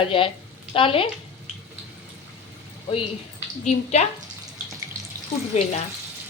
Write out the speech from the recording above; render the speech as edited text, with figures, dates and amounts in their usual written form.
যায়, তাহলে ওই ডিমটা ফুটবে না।